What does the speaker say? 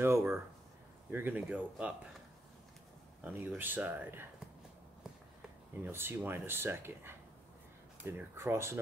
Over, you're going to go up on either side, and you'll see why in a second. Then you're crossing